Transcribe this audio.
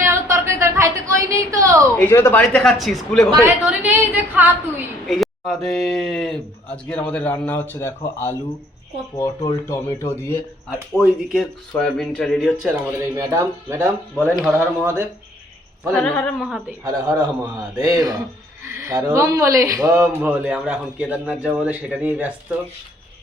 আলুর তরকারি তোর খাইতে কই নেই তো। এই জন্য তো বাড়িতে খাচ্ছি, স্কুলে ঘরে। পায়ে ধরে নেই যে খা তুই। এই যে মহাদেব, আজকের আমাদের রান্না হচ্ছে দেখো আলু পটল টমেটো দিয়ে, আর ওইদিকে সয়াবিনটা রেডি হচ্ছে। আর আমাদের এই ম্যাডাম, ম্যাডাম বলেন হর হর মহাদেব, বলেন। হর হর মহাদেব। হর হর মহাদেব। কারণ বম বলে। বম বলে। আমরা এখন কেদারনাথ যাবো বলে সেটা নিয়ে ব্যস্ত।